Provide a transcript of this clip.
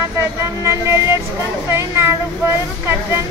పెద్దమ్మ నన్ను ఎల్లుడుచుకొని పోయి 4 రోజులు కట్టని.